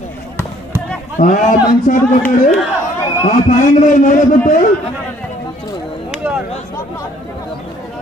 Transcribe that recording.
మంచి షాట్ కొట్టాడు. ఆ పాయింట్ బై మూలపుట్టు.